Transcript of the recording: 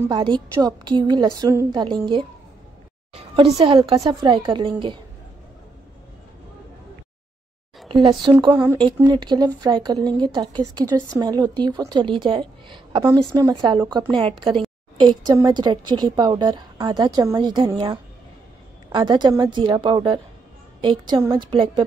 बारीक चॉप की हुई लहसुन डालेंगे और इसे हल्का सा फ्राई कर लेंगे। लहसुन को हम 1 मिनट के लिए फ्राई कर लेंगे ताकि इसकी जो स्मेल होती है वो चली जाए। अब हम इसमें मसालों को अपने ऐड करेंगे। 1 चम्मच red chilli powder, आधा चम्मच धनिया, आधा चम्मच ज़ीरा पाउडर, 1 चम्मच ब्लैक पेपर।